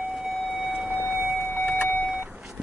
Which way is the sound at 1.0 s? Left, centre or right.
Right.